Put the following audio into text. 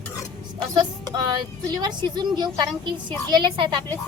असं चुलीवर शिजून घेऊ, कारण की शिजलेलेच आहेत आपले.